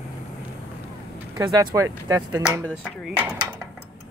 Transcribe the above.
Because that's the name of the street.